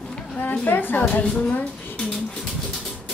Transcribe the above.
When I first saw eczema, she.